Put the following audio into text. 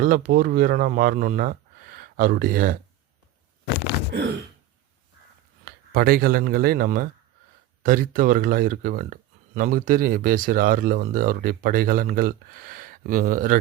நல்ல போர் வீரனாக மாறணுன்னா அவருடைய படைகலன்களை நம்ம தரித்தவர்களாக இருக்க வேண்டும். நமக்கு தெரியும், எபேசியர் 6 வந்து அவருடைய படைகலன்கள்.